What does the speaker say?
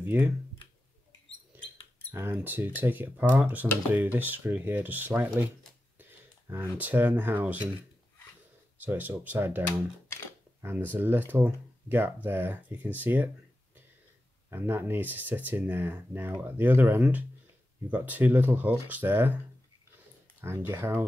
View. And to take it apart, just undo this screw here just slightly and turn the housing so it's upside down, and there's a little gap there if you can see it, and that needs to sit in there. Now at the other end you've got two little hooks there, and your